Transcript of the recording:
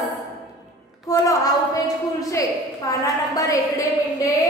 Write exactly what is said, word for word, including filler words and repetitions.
ખોલો, આવું પેજ ખુલશે. પાના નંબર એકડે મીંડે.